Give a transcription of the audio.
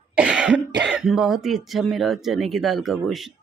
बहुत ही अच्छा मेरा चने की दाल का गोश्त।